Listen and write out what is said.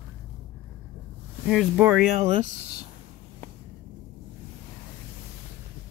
Here's Borealis.